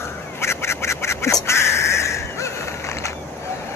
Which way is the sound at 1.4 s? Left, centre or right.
Left.